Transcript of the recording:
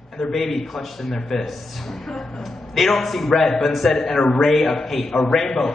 And their baby clutched in their fists. They don't see red, but instead an array of hate, a rainbow.